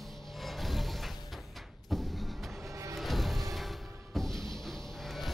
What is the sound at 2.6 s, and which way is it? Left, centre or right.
Music, right.